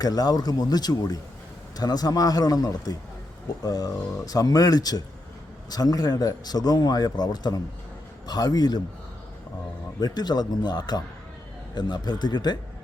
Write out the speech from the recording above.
എല്ലാവർക്കും ഒന്നിച്ചുകൂടി ധനസമാഹരണം നടത്തി സമ്മേളിച്ച് സംഘടനയുടെ സുഗമമായ പ്രവർത്തനം ഭാവിയിലും വെട്ടിത്തിളങ്ങുന്നതാക്കാം എന്ന് അഭ്യർത്ഥിക്കട്ടെ.